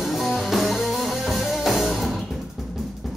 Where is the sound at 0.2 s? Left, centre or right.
Centre.